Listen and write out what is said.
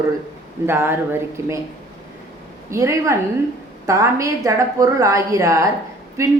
இந்த 6 வரைக்குமே. இறைவன் தாமே ஜடப்பொருள் ஆகிறார். பின்.